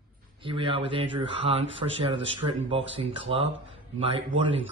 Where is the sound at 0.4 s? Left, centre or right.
Centre.